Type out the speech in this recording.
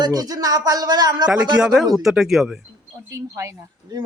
কিছু না পারলে পরে আমরা তাহলে কি হবে উত্তরটা? কি হবে? ওর ডিম হয় না।